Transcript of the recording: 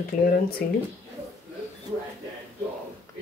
Clearance sale.